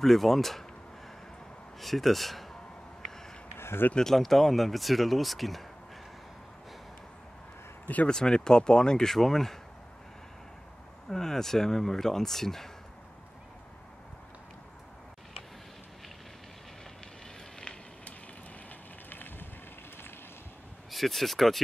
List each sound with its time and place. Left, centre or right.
0.0 s speech: centre
1.8 s speech: centre
3.5 s a sound: left
3.9 s speech: centre
8.1 s speech: centre
11.1 s speech: centre
18.7 s vehicle: left
20.9 s speech: centre